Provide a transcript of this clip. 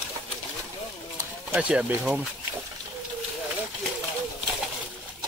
That's yeah, big homie.